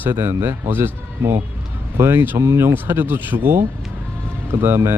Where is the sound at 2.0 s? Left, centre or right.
Right.